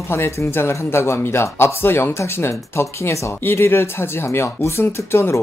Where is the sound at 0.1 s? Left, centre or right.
Left.